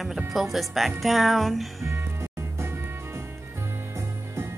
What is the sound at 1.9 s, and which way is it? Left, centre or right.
Music, right.